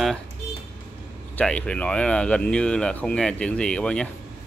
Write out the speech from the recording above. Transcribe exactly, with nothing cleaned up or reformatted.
Chạy phải nói là gần như là không nghe tiếng gì các bác nhé.